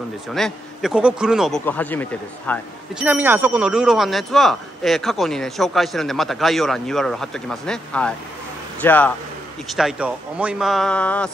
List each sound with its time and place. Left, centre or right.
0.3 s speech: centre
3.1 s speech: centre